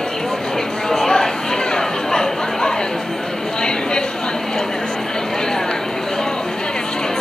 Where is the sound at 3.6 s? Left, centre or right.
Left.